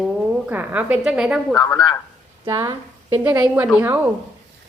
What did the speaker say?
ค่ะ เอาเป็นจังไดทั้งผู้ ตามมาหน้า จ้าเป็นจังไดงวดนี้เฮา